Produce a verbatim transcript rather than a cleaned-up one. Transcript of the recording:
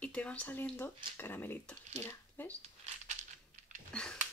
Y te van saliendo caramelitos. Mira, ¿ves?